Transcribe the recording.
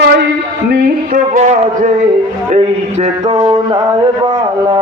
নিত্য বাজে এই চেতনায় বালা।